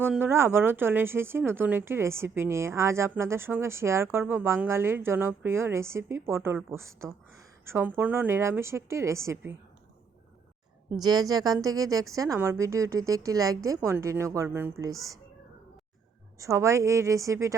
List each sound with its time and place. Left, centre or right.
0.0 s speech: centre
10.9 s speech: centre
16.4 s speech: centre